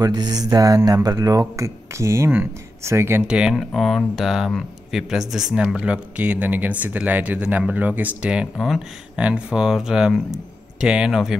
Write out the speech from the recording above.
But this is the number lock key, so you can turn on the, if you press this number lock key, then you can see the light, the number lock is turned on. And for turn off, you